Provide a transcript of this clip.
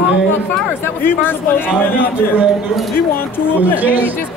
First, that was the first one. He won two events. Just